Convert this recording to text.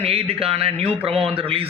8க்கான new promo வந்து release.